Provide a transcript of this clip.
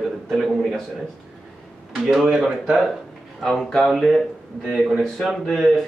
telecomunicaciones. Y yo lo voy a conectar a un cable de conexión de